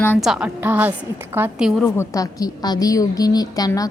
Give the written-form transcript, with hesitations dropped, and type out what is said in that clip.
अट्टहास इतका तीव्र होता की आदियोगींनी त्यांना.